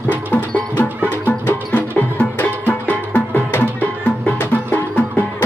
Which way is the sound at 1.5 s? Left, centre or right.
Centre.